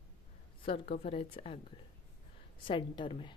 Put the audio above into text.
Circumference angle centre में।